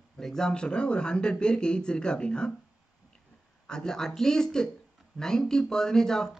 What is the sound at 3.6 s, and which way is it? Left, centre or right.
Speech, centre.